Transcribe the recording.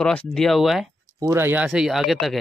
Cross दिया हुआ है, पूरा यहाँ से आगे तक है।